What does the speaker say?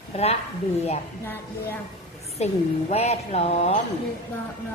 ระเบียบ ระเบียบ สิ่งแวดล้อม สิ่งแวด